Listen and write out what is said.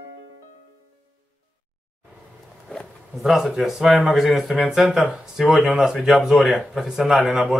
Здравствуйте, с вами магазин Инструмент Центр. Сегодня у нас в видеообзоре профессиональный набор.